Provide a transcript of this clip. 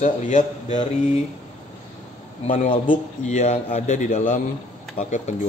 Lihat dari manual book yang ada di dalam paket penjualan.